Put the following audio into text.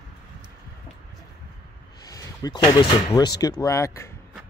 We call this a brisket rack.